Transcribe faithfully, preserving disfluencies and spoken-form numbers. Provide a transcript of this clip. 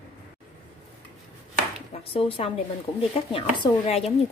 Quạt su xong thì mình cũng đi cắt nhỏ su ra giống như.